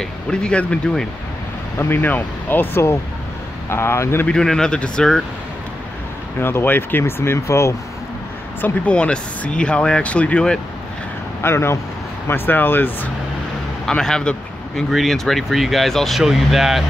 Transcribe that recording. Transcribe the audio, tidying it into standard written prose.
What have you guys been doing? Let me know. Also, I'm gonna be doing another dessert. You know, the wife gave me some info. Some people want to see how I actually do it. I don't know. My style is I'm gonna have the ingredients ready for you guys. I'll show you that.